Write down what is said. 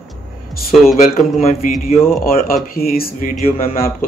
So welcome to my video. और अभी इस वीडियो में मैं आपको